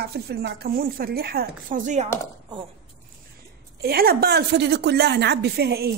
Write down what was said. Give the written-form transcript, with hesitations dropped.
فلفل مع كمون، فالريحه فظيعة. العلب بقى الفاضيه دي كلها هنعبي فيها إيه؟